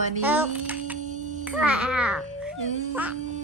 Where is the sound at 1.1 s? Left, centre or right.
Right.